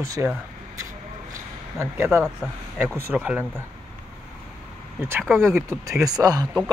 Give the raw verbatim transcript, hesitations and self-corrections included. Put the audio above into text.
에쿠스야. 난 깨달았다. 에쿠스로 갈란다. 이 차 가격이 또 되게 싸. 똥.